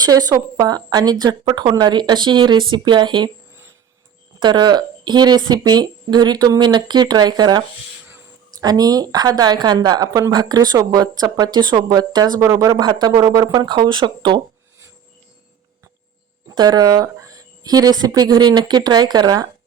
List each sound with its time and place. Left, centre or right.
0.0 s a woman's voice: centre
4.4 s speech: centre
16.6 s speech: centre